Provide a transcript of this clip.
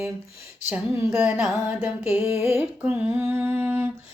சங்கநாதம் கேட்கும்.